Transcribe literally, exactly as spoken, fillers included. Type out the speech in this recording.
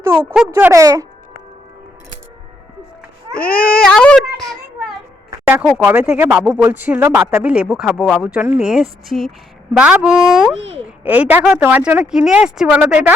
তো খুব জোরে। এ আউট। দেখো কবে থেকে বাবু বলছিল বাতাবি লেবু খাবো, বাবুর জন্য নিয়ে এসেছি। বাবু, এই দেখো তোমার জন্য কি নিয়ে এসেছি বলো তো এটা।